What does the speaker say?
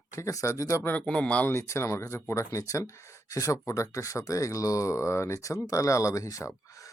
ঠিক আছে? আর যদি আপনারা কোনো মাল নিচ্ছেন, আমার কাছে প্রোডাক্ট নিচ্ছেন, সেসব প্রোডাক্টের সাথে এগুলো নিচ্ছেন, তাহলে আলাদা হিসাব।